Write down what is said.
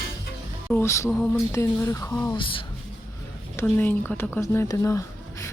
Рослого Mountain Warehouse. Тоненька така, знаєте, на.